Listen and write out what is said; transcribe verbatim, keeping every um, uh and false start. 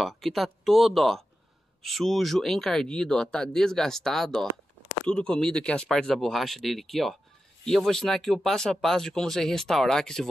Ó, que tá todo, ó, sujo, encardido, ó, tá desgastado, ó. Tudo comido aqui as partes da borracha dele aqui, ó. E eu vou ensinar aqui o passo a passo de como você restaurar aqui esse